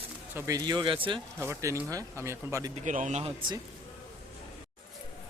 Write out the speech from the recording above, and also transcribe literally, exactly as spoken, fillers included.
সব বেরিয়েও গেছে, আবার ট্রেনিং হয়। আমি এখন বাড়ির দিকে রওনা হচ্ছি।